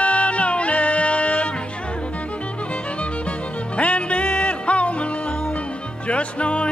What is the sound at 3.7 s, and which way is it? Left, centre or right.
Music, left.